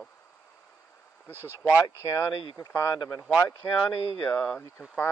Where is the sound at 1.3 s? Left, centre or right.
Right.